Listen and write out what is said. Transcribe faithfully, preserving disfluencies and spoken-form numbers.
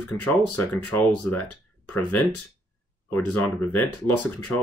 Control, so controls that prevent or are designed to prevent loss of control.